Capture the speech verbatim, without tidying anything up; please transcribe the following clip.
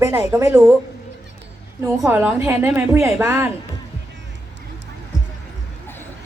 ไปไหนก็ไม่รู้ หนูขอร้องแทนได้ไหมผู้ใหญ่บ้าน